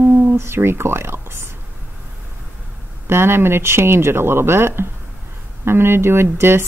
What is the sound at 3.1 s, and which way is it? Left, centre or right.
Speech, right.